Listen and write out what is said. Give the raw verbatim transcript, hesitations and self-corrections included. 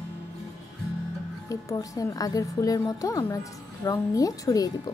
এরপর সেম আগের ফুলের মতো আমরা রং নিয়ে ছড়িয়ে দিব।